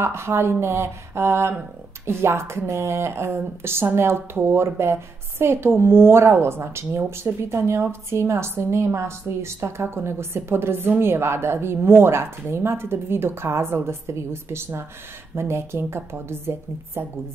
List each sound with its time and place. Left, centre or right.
0.0 s a woman's voice: right